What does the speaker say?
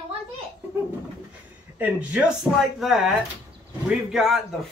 I want it. And just like that, we've got the